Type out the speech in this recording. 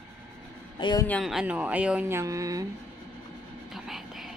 Ayaw niyang dumede.